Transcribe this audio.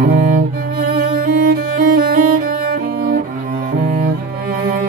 (no speech)